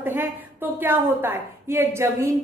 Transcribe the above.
हैं तो क्या होता है, ये जमीन।